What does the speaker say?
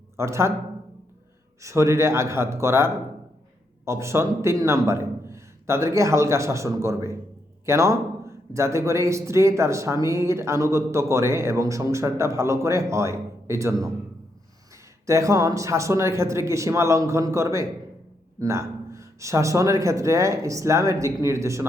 অর্থাৎ শরীরে আঘাত করার অপশন 3 নাম্বারে। তাদেরকে হালকা শাসন করবে। কেন? যাতে করে স্ত্রী তার স্বামীর আনুগত্য করে এবং সংসারটা ভালো করে হয়, এই জন্য। তো এখন শাসনের ক্ষেত্রে কি সীমা লঙ্ঘন করবে? না, শাসনের ক্ষেত্রে ইসলামের দিক নির্দেশনা।